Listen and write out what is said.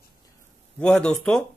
वो है दोस्तों।